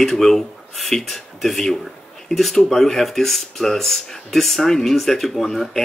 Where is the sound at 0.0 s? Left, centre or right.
Centre.